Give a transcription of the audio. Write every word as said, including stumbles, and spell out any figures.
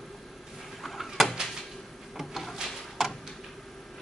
(no speech)